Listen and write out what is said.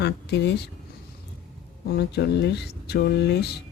38, 39, 40।